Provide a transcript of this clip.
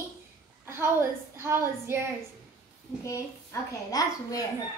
How was yours? Okay, that's weird.